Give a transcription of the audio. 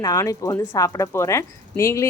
நானும் இப்போ வந்து சாப்பிட போகிறேன். நீங்களும்.